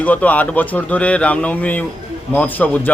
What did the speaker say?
বিগত 8 বছর ধরে রামনবমী মহোৎসব উদযাপন।